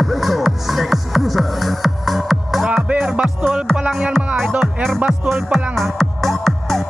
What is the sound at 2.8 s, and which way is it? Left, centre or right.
Music, right.